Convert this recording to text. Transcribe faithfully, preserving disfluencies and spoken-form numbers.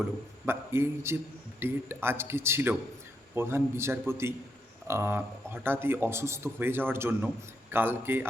বা এই যে ডেট আজকে ছিল, প্রধান বিচারপতি হঠাৎই অসুস্থ হয়ে যাওয়ার জন্য কালকে।